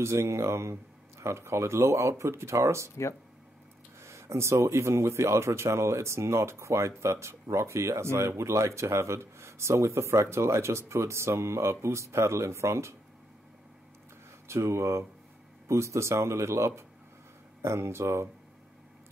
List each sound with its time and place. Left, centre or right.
0.0 s speech: right
4.0 s speech: right
14.5 s speech: right